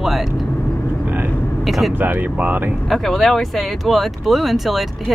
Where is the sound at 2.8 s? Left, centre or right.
Centre.